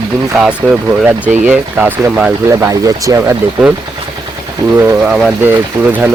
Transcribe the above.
দিন কাজ করে ভোর রাত জেগে কাজ করে মাল খুলে বাড়ি যাচ্ছি আমরা। দেখুন পুরো আমাদের পুরো ধান।